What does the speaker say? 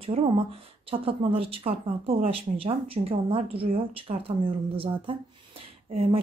Ama çatlatmaları çıkartmakla uğraşmayacağım. Çünkü onlar duruyor. Çıkartamıyorum da zaten.